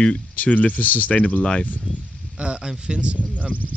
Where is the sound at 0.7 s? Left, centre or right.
Left.